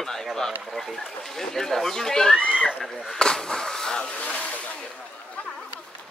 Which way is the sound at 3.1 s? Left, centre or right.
Centre.